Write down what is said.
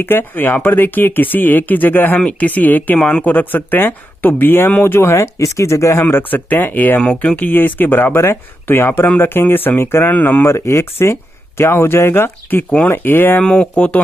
ठीक है, तो यहाँ पर देखिए किसी एक की जगह हम किसी एक के मान को रख सकते हैं, तो BMO जो है इसकी जगह हम रख सकते हैं AMO, क्योंकि ये इसके बराबर है। तो यहाँ पर हम रखेंगे समीकरण नंबर 1 से क्या हो जाएगा कि कोण AMO को तो